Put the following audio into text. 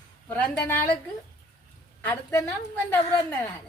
பிறந்த நாளுக்கு அடுத்த நாள் உங்கள் பிறந்த நாள்.